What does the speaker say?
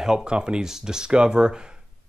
Help companies discover,